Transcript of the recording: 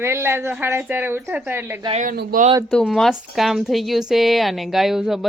વહેલા જો 4:30 ઉઠ્યા હતા એટલે ગાયોનું બધું મસ્ત કામ થઈ ગયું છે અને ગાયો જો.